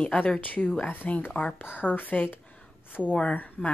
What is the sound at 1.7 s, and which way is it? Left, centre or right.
A woman's voice, left.